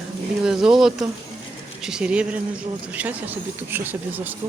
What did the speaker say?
Біле золото чи серебряне золото. Зараз я собі тут щось обов'язково.